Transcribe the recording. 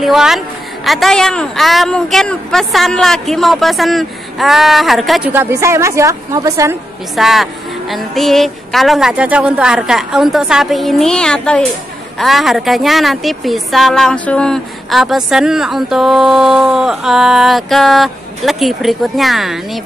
Kliwon. Atau yang mungkin pesan lagi, mau pesan harga juga bisa ya Mas ya, mau pesan bisa. Nanti kalau nggak cocok untuk harga untuk sapi ini atau harganya, nanti bisa langsung pesan untuk ke legi berikutnya. Ini.